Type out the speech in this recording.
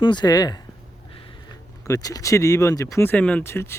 풍세 그 772번지 풍세면